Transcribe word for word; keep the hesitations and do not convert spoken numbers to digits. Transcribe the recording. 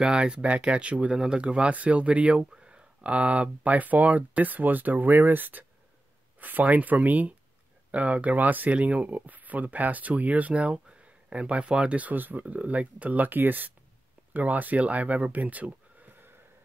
Guys, back at you with another garage sale video. Uh, by far, this was the rarest find for me, uh, garage sailing for the past two years now, and by far this was like the luckiest garage sale I've ever been to.